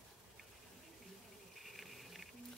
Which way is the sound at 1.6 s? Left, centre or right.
Centre.